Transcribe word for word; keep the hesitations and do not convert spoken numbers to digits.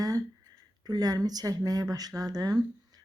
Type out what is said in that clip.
Güllərimi çəkməyə başladım.